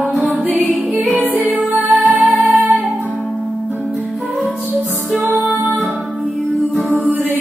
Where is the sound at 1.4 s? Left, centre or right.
Right.